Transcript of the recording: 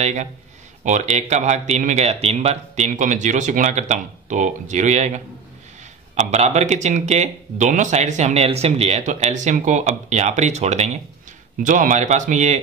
जाएगा और 1 का भाग 3 में गया 3 बार, 3 को मैं 0 से गुणा करता हूँ तो 0 ही आएगा। अब बराबर के चिन्ह के दोनों साइड से हमने एलसीएम लिया है तो एलसीएम को अब यहाँ पर ही छोड़ देंगे। जो हमारे पास में ये